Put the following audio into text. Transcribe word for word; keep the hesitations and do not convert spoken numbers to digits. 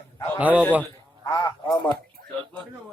હા બાપા. હા.